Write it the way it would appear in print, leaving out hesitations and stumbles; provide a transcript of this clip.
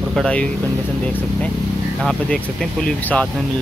और कढ़ाई की कंडीशन देख सकते हैं। यहाँ पे देख सकते हैं पुली भी साथ में मिल।